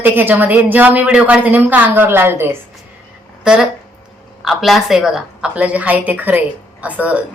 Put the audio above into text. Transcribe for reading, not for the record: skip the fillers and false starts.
प्रत्येक ह्याच्यामध्ये जेव्हा मी व्हिडिओ काढते, नेमका अंगावर लाल ड्रेस. तर आपलं असं आहे बघा, आपलं जे आहे ते खरं आहे असं.